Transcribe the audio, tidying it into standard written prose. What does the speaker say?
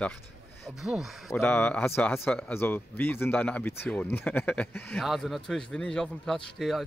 Puh, oder hast du, also wie sind deine Ambitionen? Ja, also natürlich, wenn ich auf dem Platz stehe.